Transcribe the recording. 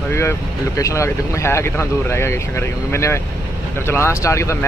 अभी मैं लोकेशन लगा के देखूँगा है कितना दूर रहेगा किशनगढ़, क्योंकि मैंने जब चलाना स्टार्ट किया था।